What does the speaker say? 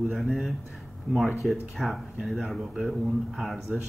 بودن market cap، یعنی در واقع اون ارزش.